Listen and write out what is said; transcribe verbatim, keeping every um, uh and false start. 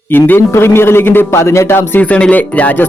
Indian premier ലീഗിന്റെ പതിനെട്ടാം സീസണിലെ രാജസ്ഥാൻ.